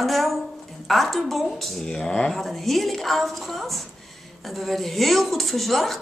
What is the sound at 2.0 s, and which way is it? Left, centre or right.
Speech, centre.